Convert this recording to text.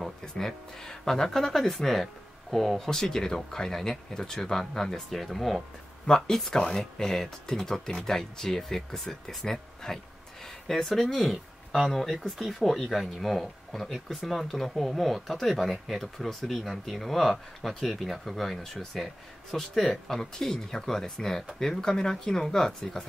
ですね。まあ、なかなかですね、こう、欲しいけれど買えないね、中盤なんですけれども、まあ、いつかはね、手に取ってみたい GFX ですね。はい。それに、XT4 以外にも、この X マウントの方も、例えばね、Pro 3なんていうのは、まあ、軽微な不具合の修正。そして、T200 はですね、ウェブカメラ機能が追加さ